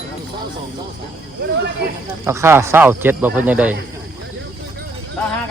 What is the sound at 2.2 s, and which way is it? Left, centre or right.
Speech, centre.